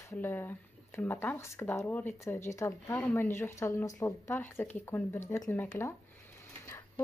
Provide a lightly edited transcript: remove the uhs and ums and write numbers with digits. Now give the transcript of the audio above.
في المطعم، خصك ضروري تجي حتى للدار، وما نجو حتى نوصلوا للدار حتى كيكون بردات الماكلة.